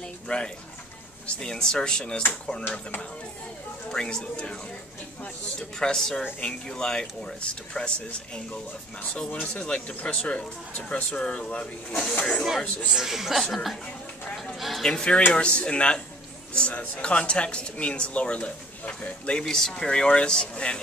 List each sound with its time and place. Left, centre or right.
0.3 s speech: left
1.2 s speech: centre
3.9 s speech: centre
5.6 s speech: centre
9.3 s speech: left
12.9 s speech: centre
14.9 s speech: centre
19.4 s speech: centre